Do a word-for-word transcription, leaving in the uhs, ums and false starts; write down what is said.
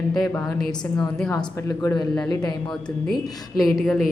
అంటే బాగా నీరసంగా ఉంది. హాస్పిటల్కి కూడా వెళ్ళాలి, టైం అవుతుంది, లేట్గా.